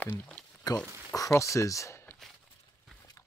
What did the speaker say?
And got crosses.